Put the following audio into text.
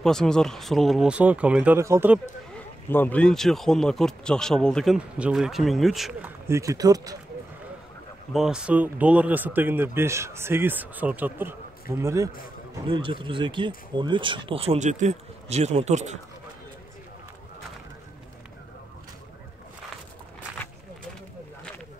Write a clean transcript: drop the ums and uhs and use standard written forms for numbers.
Басыңыздар, суроолор болсо, комментарий калтырып. Мына биринчи Honda Accord жакшы болду экен. Жылы 2003, 2.4, баасы долларга эсептегенде 5-8 сурап жатыр. Номери 0702 13 97 24.